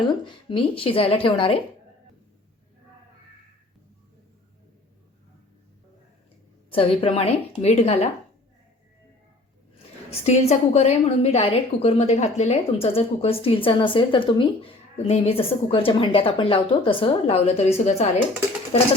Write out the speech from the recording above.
घालून मी शिजायला ठेवणार आहे. चवीप्रमाणे मीठ घाला. स्टीलचा कुकर आहे म्हणून मी डायरेक्ट कुकरमध्ये घातलेलं आहे. तुमचा जर कुकर स्टीलचा नसेल तर तुम्ही नेहमी जसं कुकरच्या भांड्यात आपण लावतो तसं लावलं तरीसुद्धा चालेल. तर आता